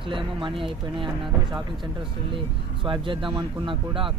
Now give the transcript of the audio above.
ఏమో మనీ అయిపోయినాయి అన్నారు. షాపింగ్ సెంటర్స్ వెళ్ళి స్వైప్ చేద్దాం అనుకున్నా కూడా.